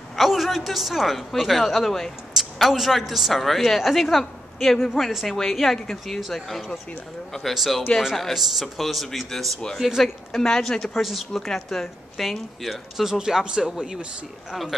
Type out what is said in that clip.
I was right this time. Wait, no, the other way. I was right this time, right? Yeah, I think I'm. Yeah, we're pointing the same way. Yeah, I get confused. Like, it's supposed to be the other way. Okay, so when yeah, it's supposed to be this way. Yeah, because like imagine like the person's looking at the thing. Yeah. So it's supposed to be opposite of what you would see. I don't know.